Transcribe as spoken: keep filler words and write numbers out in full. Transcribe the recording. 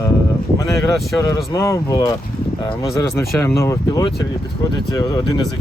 У мене якраз вчора розмова була. Е, Ми зараз навчаємо нових пілотів, і підходить один із.